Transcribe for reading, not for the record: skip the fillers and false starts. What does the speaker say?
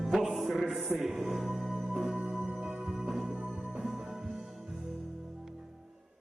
Воскресив.